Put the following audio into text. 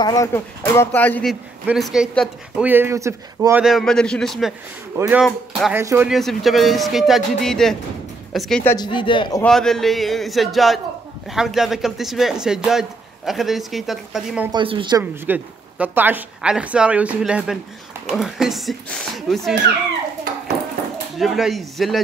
لكم المقطع الجديد من سكيتات ويا يوسف، وهذا ما أدري شنو اسمه. واليوم راح يسوون يوسف جاب سكيتات جديدة، سكيتات جديدة. وهذا اللي سجاد، الحمد لله ذكرت اسمه سجاد، اخذ السكيتات القديمة وانطى يوسف كم ايش قد 13 على خسارة يوسف الاهبل. ويوسف جيب له زلة.